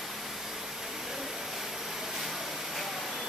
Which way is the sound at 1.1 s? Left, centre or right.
Centre.